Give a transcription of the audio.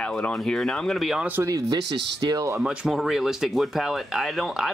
Pallet on here. Now, I'm going to be honest with you, this is still a much more realistic wood pallet. I don't